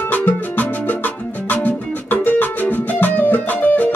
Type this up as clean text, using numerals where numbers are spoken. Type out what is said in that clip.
(no speech)